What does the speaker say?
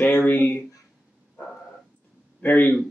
Very, very.